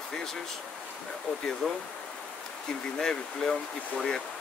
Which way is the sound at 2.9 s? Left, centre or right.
Centre.